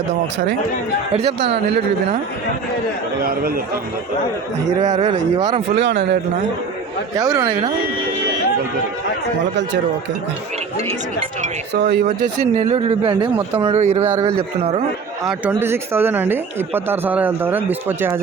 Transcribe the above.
చేద్దాం ఒకసారి. ఎటు చెప్తాను నెల్లూరు చూపినా? 26,000 చెప్తాను. 26,000. ఈ వారం ఫుల్గా ఉన్నాయి రేట్నా. ఎవరు ఇవినా? మొలకల చెరువు. Okay okay. So ఇవి వచ్చేసి నెల్లూరు రూపాయి అండి. మొత్తం 26,000 చెప్తున్నారు. 26,000 అండి. 26,000 ಹೇಳ್ತಾವ್ರೆ. 25.